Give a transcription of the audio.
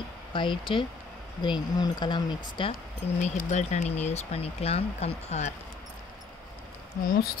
White, green மூணு colour மிக்ஸ்டாக. இதுமாரி hip பெல்ட்டாக நீங்கள் யூஸ் பண்ணிக்கலாம். Come R most.